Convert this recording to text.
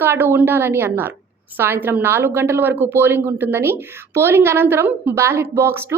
Card ఉండాలని అన్నారు. సాయంత్రం 4 గంటల వరకు పోలింగ్ ఉంటుందని, పోలింగ్ అనంతరం బ్యాలెట్ బాక్స్లు